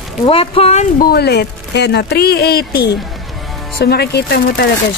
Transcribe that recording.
Weapon bullet. Ayan o, 380. So, makikita mo talaga.